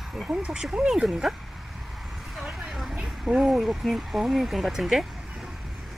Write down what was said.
혹시 홍민금인가? 오, 이거 홍민금 같은데?